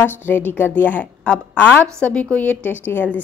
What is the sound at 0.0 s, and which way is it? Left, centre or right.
A woman's voice, left.